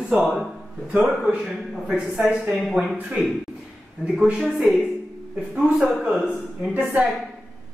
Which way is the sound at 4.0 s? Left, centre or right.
Centre.